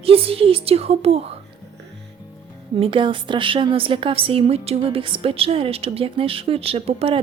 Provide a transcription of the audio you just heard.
І з'їсть їх обох. Мігел страшенно злякався і миттю вибіг з печери, щоб якнайшвидше попередити.